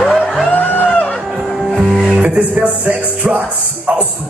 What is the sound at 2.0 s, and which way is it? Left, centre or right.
Music, right.